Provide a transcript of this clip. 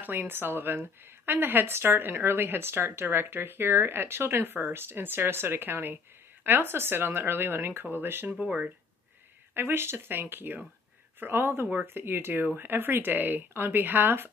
Kathleen Sullivan. I'm the Head Start and Early Head Start Director here at Children First in Sarasota County. I also sit on the Early Learning Coalition Board. I wish to thank you for all the work that you do every day on behalf